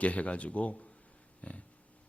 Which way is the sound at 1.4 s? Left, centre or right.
Left.